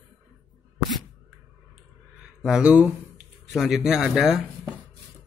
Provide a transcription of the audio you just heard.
Lalu selanjutnya ada